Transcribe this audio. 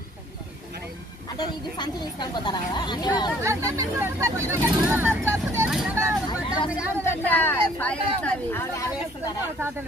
అంటే ఇది సంచి తీసుకొని పోతారా? అంటే వేస్తున్నారా?